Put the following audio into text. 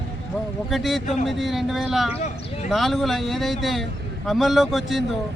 1/9/2004లో ఏదైతే అమల్లోకి వచ్చిందో.